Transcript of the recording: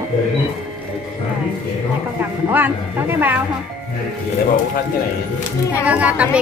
Đây, con cầm. Ủa anh, có cái bao không? Để bao hết cái này. Con tạm biệt.